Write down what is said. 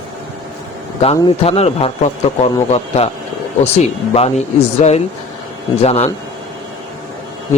গাংনী থানার ভারপ্রাপ্ত কর্মকর্তা ওসি বানী ইসরাইল জানান,